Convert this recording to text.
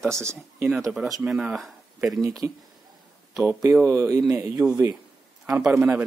Κατάσταση είναι να το περάσουμε ένα βερνίκι το οποίο είναι UV. Αν πάρουμε ένα